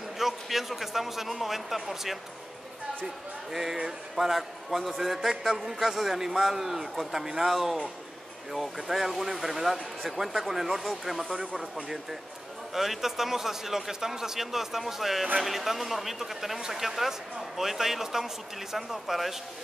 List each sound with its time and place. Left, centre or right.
0.2 s a man's voice: centre
4.2 s speech: centre
5.3 s a man's voice: centre
5.8 s a man's voice: centre